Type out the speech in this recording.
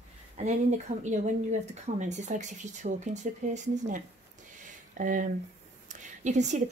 And then in the you know, when you have the comments, it's like as if you're talking to the person, isn't it? You can see the